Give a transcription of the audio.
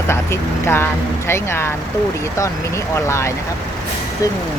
สาธิตการใช้งานตู้ดิจิตอลมินิออนไลน์นะครับ ซึ่ง